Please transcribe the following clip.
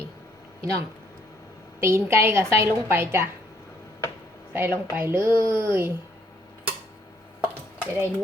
พี่น้อง ตีนไก่ก็ใส่ลงไปจ้ะ ใส่ลงไปเลย จะได้